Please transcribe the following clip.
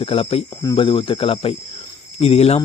கலப்பை, 9 கொத்து கலப்பை இது எல்லாம்.